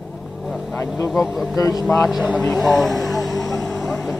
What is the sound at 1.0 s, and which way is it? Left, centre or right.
Speech, centre.